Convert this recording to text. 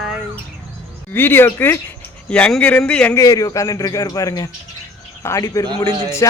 வீடியோக்கு எங்கேருந்து எங்கே ஏறி உக்காந்துட்டு இருக்காரு பாருங்க. ஆடிப்பெருக்கு முடிஞ்சிச்சா?